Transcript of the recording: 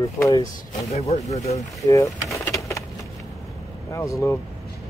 Replaced. Oh, they work good though. Yep. That was a little.